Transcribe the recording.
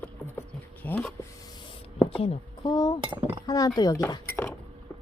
이렇게 놓고 하나 또 여기다.